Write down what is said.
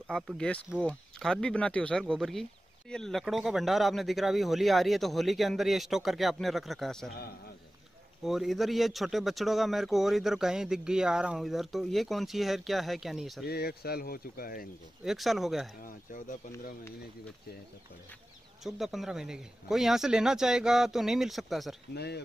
आप गैस वो खाद भी बनाते हो सर गोबर की? ये लकड़ों का भंडार आपने दिख रहा है, अभी होली आ रही है तो होली के अंदर ये स्टॉक करके आपने रख रखा है सर। हाँ। और इधर ये छोटे बच्चड़ों का मेरे को और इधर कहीं दिख गई, आ रहा हूँ इधर, तो ये कौन सी है, क्या है क्या नहीं है सर? ये 1 साल हो चुका है इनको। 1 साल हो गया है। हाँ, 14-15 महीने के बच्चे हैं सब पड़े। 14-15 महीने के। कोई यहाँ से लेना चाहेगा तो नहीं मिल सकता सर? नहीं।